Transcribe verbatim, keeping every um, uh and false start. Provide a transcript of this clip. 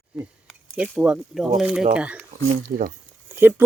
เห็ดปวกดอกหนึงเลยจ้ะ หนึ่งที่ดอก เห็ดป